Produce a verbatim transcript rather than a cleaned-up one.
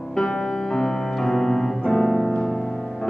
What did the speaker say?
(no speech)